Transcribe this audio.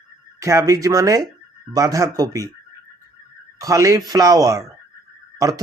Cabbage মানে বাঁধাকপি। Cauliflower অর্থ।